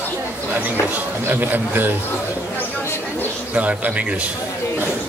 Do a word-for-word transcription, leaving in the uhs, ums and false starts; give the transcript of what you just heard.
I'm English. I'm, I'm, I'm the... No, I'm, I'm English.